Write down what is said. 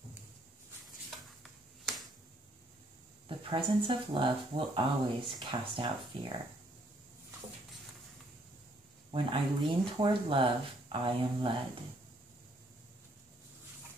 The presence of love will always cast out fear. When I lean toward love, I am led.